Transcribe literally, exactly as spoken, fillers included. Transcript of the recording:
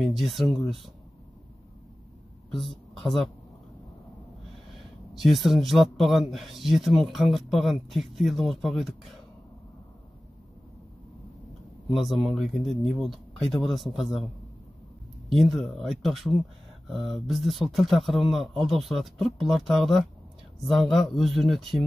Жесірін көресің. Біз қазақ жесірін жылатпаған, жетімін қаңғыртпаған текті елдің ұрпағы едік. Мына заманға келгенде не болдық? Қайда барасың, қазағым? Енді айтпақшымын, ә, бізде сол тіл тақырыбына алдаусыратып тұрып, бұлар тағы да заңға өздеріне тиімді.